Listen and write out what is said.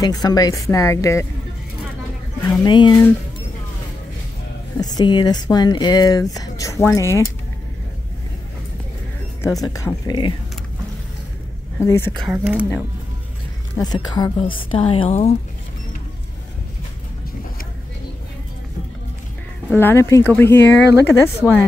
Think somebody snagged it. Oh man. Let's see, this one is 20. Those are comfy. Are these a cargo? No. That's a cargo style. A lot of pink over here. Look at this one.